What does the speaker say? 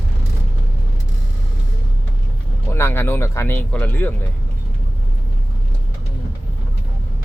โอ้นั่งคันนู้นกับคันนี้คนละเรื่องเลย